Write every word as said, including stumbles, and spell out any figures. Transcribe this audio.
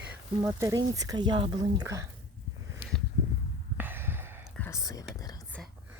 Материнська яблунька. Красиве деревце.